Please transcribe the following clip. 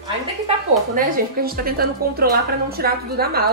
Ainda que tá pouco, né, gente? Porque a gente tá tentando controlar pra não tirar tudo da mala.